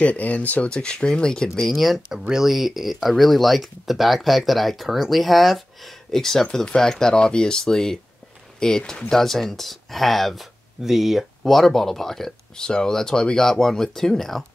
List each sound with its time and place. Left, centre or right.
0.0 s speech: left
1.5 s speech: centre